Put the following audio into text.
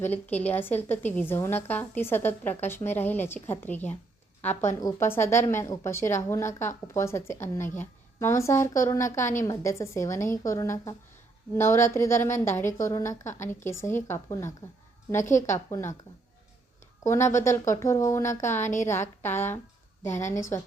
प्रज्वलित केली असेल तर ती विझवू नका. ती सतत प्रकाशमय राहील याची खात्री घ्या. आपण उपवासादरम्यान उपाशी राहू नका. उपवासाचे अन्न घ्या. मांसाहार करू नका आणि मद्याचं सेवनही करू नका. नवरात्रीदरम्यान दाढी करू नका आणि केसही कापू नका, नखे कापू नका. कोणाबद्दल कठोर होऊ नका आणि राग टाळा. ध्यानाने स्वतः.